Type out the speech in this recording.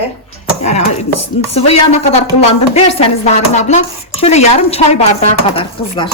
Yani sıvı yağ ne kadar kullandın derseniz Narin abla, şöyle yarım çay bardağı kadar kızlar.